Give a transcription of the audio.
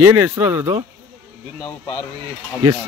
ಏನು ಹೆಸರು ಅದ್ರದ್ದು? ಇದು ನಾವು ಪಾರ್ವಿ. ಎಸ್.